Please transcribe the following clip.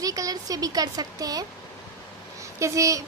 Colour से भी कर सकते हैं, जैसे।